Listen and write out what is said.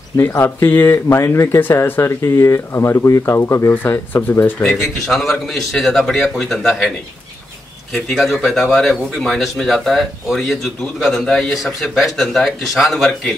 नहीं, आपके ये माइंड में कैसे आया सर कि ये हमारे को ये काऊ का व्यवसाय सबसे बेस्ट रहेगा? देखिए, किसान वर्ग में इससे ज़्यादा बढ़िया कोई धंधा है नहीं। खेती का जो पैदावार है वो भी माइनस में जाता है और ये जो दूध का धंधा है ये सबसे बेस्ट धंधा है किसान वर्ग के।